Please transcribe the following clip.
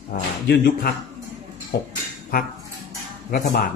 ยื่นยุบพรรค6พรรค รัฐบาล